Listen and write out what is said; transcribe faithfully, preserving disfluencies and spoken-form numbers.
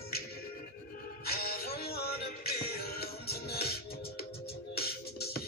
I don't wanna be alone tonight.